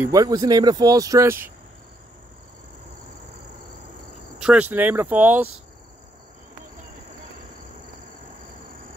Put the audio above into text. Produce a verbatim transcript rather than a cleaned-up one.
What was the name of the falls, Trish? Trish, the name of the falls?